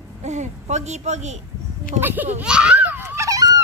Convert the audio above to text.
Pogi, pogi. Pose, pose.